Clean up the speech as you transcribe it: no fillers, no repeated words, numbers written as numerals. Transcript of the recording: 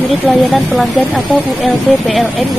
Unit Layanan Pelanggan atau ULP PLN.